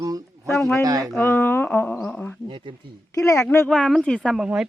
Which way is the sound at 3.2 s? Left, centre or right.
Left.